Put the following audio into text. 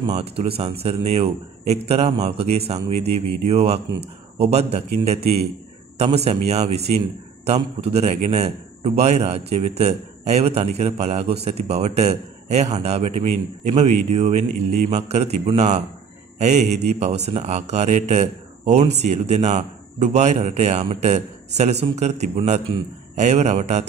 මාධ්‍ය තුළ සංසරණය වූ එක්තරා මවකගේ සංවේදී වීඩියෝවක් ඔබත් දකින්න ඇති. තම සැමියා විසින් තම පුතුද රැගෙන ඩුබායි රාජ්‍යය වෙත ඇයව තනිකර පලා ගොස් ඇති බවට ඇය හඬා වැටෙමින් එම වීඩියෝවෙන් ඉල්ලීමක් කර තිබුණා. ඇය එහිදී පවසන ආකාරයට ඔවුන් සියලු දෙනා ඩුබායි රටට යාමට සැලසුම් කර තිබුණත් ඇයව රවටා.